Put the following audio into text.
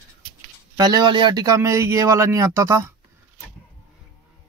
पहले वाली अर्टिगा में ये वाला नहीं आता था।